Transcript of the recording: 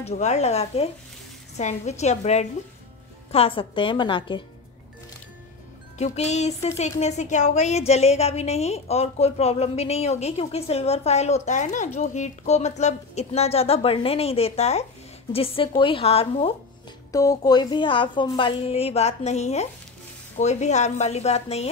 जुगाड़ लगा के सैंडविच या ब्रेड खा सकते हैं बना के, क्योंकि इससे सेकने से क्या होगा, ये जलेगा भी नहीं और कोई प्रॉब्लम भी नहीं होगी, क्योंकि सिल्वर फॉइल होता है ना जो हीट को मतलब इतना ज़्यादा बढ़ने नहीं देता है जिससे कोई हार्म हो। तो कोई भी हार्म वाली बात नहीं है, कोई भी हार्म वाली बात नहीं है।